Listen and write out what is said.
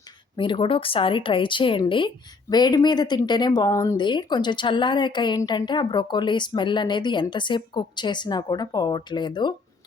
మీరు కూడా ఒకసారి ట్రై చేయండి. వేడి మీద తింటేనే బాగుంది. కొంచెం చల్లారాక ఏంటంటే ఆ బ్రొకోలీ స్మెల్ అనేది ఎంతసేపు కుక్ చేసినా కూడా పోవట్లేదు.